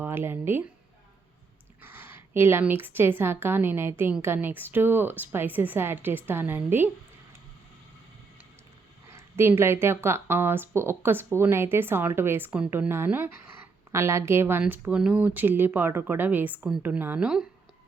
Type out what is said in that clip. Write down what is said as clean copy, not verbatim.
కావాలండి. ఇలా మిక్స్ చేశాక నేనైతే ఇంకా next spices add చేస్తానండి. దీంట్లో అయితే ఒక్క స్పూన్ అయితే సాల్ట్ వేసుకుంటున్నాను. అలాగే 1 spoon chilli powder కూడా వేసుకుంటున్నాను.